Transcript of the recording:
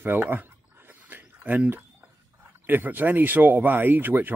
Filter, and if it's any sort of age, which